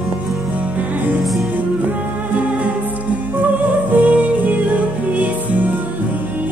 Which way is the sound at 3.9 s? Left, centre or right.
Right.